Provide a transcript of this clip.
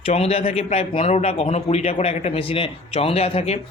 চং দেওয়া থাকে প্রায় 15টা, কখনো 20টা করে এক একটা মেশিনে চং দেওয়া থাকে।